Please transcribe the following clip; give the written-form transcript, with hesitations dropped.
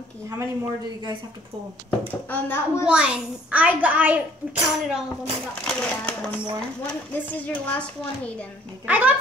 How many more do you guys have to pull? That was one. I counted all of them. I got four. Yeah, one more. One. This is your last one, Hayden. I got.